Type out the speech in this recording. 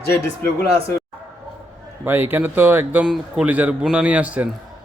যে ডিসপ্লেগুলো আছে। ভাই, এখানে তো একদম কলিজার বুনা নিয়ে আসছেন।